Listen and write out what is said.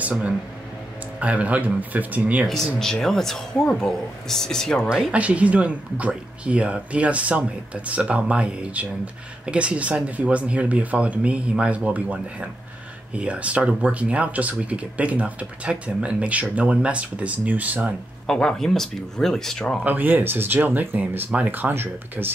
And I haven't hugged him in 15 years. He's in jail? That's horrible. Is he alright? Actually, he's doing great. He got a cellmate that's about my age, and I guess he decided if he wasn't here to be a father to me, he might as well be one to him. He started working out just so he could get big enough to protect him and make sure no one messed with his new son. Oh wow, he must be really strong. Oh, he is. His jail nickname is Mitochondria because